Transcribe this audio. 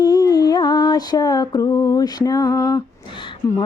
Ash Krishna.